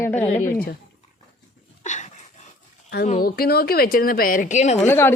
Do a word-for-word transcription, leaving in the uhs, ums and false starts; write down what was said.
ഒരു കടി അടിച്ചോ. അത് നോക്കി നോക്കി വെച്ചിരുന്ന പേരക്കാണ്. അവള്.